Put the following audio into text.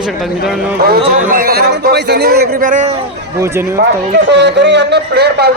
शकता मित्रांनो, भोजन व्यवस्था. पैसा नाही 1 रुपया रे. भोजन व्यवस्था बघू शकता. यांनी प्लेट.